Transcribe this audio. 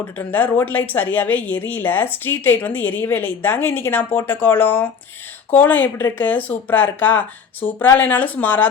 போட்டுட்டு இருந்தேன். Road light சரியாகவே எரியல, ஸ்ட்ரீட் லைட் வந்து எரியவே இல்லை. இதாங்க இன்றைக்கி நான் போட்ட கோலம். கோலம் எப்படி இருக்குது? சூப்பராக இருக்கா? சூப்பராக இல்லைனாலும் சுமாராக.